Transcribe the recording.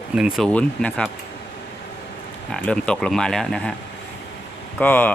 10นะครับ เริ่มตกลงมาแล้วนะฮะ ก็